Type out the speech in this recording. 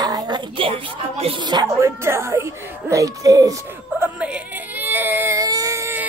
Die like this. This is how I die. Like this. Oh, man.